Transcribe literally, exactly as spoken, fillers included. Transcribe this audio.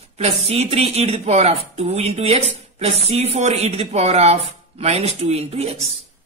plus c three e to the power of two into x plus c four e to the power of minus two into x.